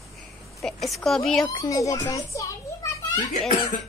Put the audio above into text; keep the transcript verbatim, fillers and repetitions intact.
इसको अभी रखने देते हैं। ठीक है।